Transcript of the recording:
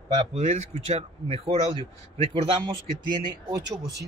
Para poder escuchar mejor audio. Recordamos que tiene 8 bocinas.